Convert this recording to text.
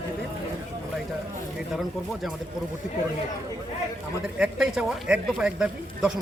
আমরা এটা নির্ধারণ করব যে আমাদের পরবর্তী করণীয় কী। আমাদের একটাই চাওয়া, এক দফা এক দাবি, দশম।